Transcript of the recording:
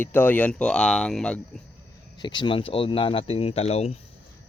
Ito, yon po ang mag 6 months old na nating talong.